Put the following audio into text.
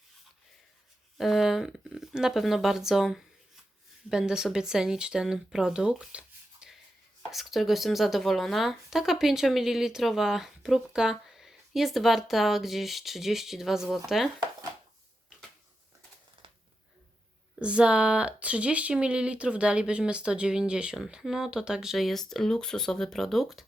Na pewno bardzo będę sobie cenić ten produkt, z którego jestem zadowolona. Taka 5 ml próbka jest warta gdzieś 32 zł. Za 30 ml dalibyśmy 190. No to także jest luksusowy produkt.